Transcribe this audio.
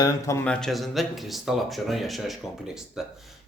Tam mərkəzində Kristal Abşeron yaşayış kompleksində.